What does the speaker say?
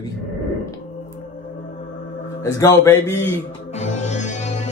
Let's go, baby.